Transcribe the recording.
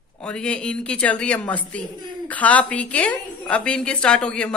और ये इनकी चल रही है मस्ती, खा पी के अभी इनकी स्टार्ट हो गई है।